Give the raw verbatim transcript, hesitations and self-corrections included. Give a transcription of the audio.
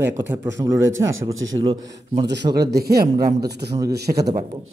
এক কথায় প্রশ্নগুলো রয়েছে, আশা করছি সেগুলো মনোযোগ সহকারে দেখে আমরা আমাদের ছোটো সোনামণিকে শেখাতে পারবো।